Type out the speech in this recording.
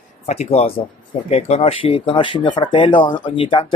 Faticoso, perché conosci mio fratello, ogni tanto.